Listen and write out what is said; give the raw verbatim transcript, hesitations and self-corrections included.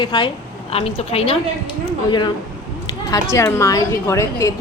খায়, আমি তো খাই না, ওই জন্য খাচ্ছি। আর মা এই যে ঘরে।